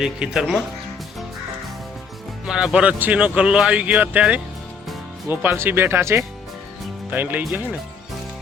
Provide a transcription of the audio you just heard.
ખેતરમાં મારા ભરતસિંહનો ગલ્લો આવી ગયો. અત્યારે ગોપાલસિંહ બેઠા છે, તઈ લઈ ગયો ને.